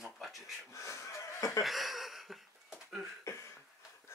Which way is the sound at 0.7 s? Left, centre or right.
Left.